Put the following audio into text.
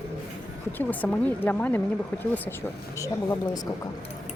Хотілося мені, для мене, мені би хотілося, щоб ще була блискавка.